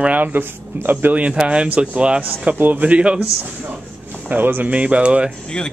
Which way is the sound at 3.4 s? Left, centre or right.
Right.